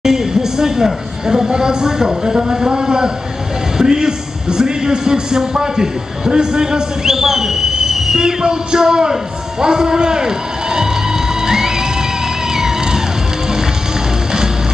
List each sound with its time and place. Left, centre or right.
0.0 s a sound: centre
1.2 s a man's voice: centre
7.1 s speech: centre
8.2 s speech: right
9.6 s run: right